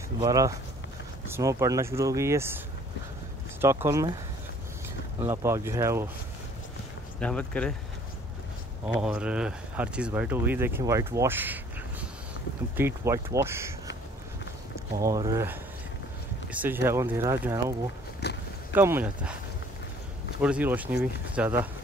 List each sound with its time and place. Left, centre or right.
0.2 s speech: centre
3.6 s speech: centre
5.2 s speech: centre
7.2 s speech: centre
8.8 s speech: centre
15.0 s speech: centre
16.5 s speech: centre
18.2 s a sound: left
18.8 s speech: centre
20.4 s speech: centre